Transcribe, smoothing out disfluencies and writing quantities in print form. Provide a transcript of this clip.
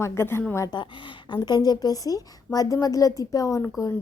మగ్గదనమాట. అందుకని చెప్పేసి మధ్య మధ్యలో తిప్పామనుకోండి.